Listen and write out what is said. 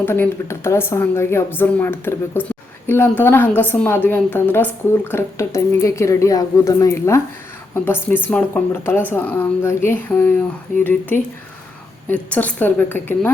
ಅಂತ ನಿಂತು ಬಿಟ್ಟಿರ್ತಾಳೆ. ಸೊ ಹಾಗಾಗಿ ಅಬ್ಸರ್ವ್ ಮಾಡ್ತಿರ್ಬೇಕು. ಇಲ್ಲ ಅಂತಂದ್ರೆ ಹಂಗೆ ಸುಮ್ಮ ಆದ್ವಿ ಅಂತಂದ್ರೆ ಸ್ಕೂಲ್ ಕರೆಕ್ಟ್ ಟೈಮಿಗೆ ಆಕಿ ರೆಡಿ ಆಗೋದನ್ನ ಇಲ್ಲ, ಬಸ್ ಮಿಸ್ ಮಾಡ್ಕೊಂಡ್ಬಿಡ್ತಾಳೆ. ಸೊ ಹಂಗಾಗಿ ಈ ರೀತಿ ಎಚ್ಚರಿಸ್ತಾ ಇರ್ಬೇಕು ಆಕಿನ್ನ.